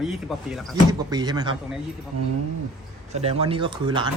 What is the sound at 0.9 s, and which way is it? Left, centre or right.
Speech, centre.